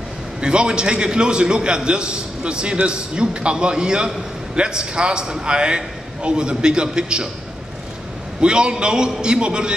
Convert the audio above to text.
Before we take a closer look at this Mercedes newcomer here, let's cast an eye over the bigger picture. We all know e-mobility.